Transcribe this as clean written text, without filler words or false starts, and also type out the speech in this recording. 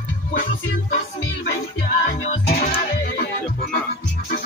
400.020 años lloraré. Yapona.